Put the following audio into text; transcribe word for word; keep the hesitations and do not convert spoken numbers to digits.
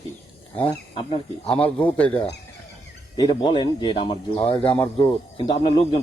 হ্যাঁ, আপনার কি? আমার জোত এটা। এটা বলেন যে এটা আমার জোত। হ্যাঁ, এটা আমার জোত। কিন্তু আপনার লোকজন।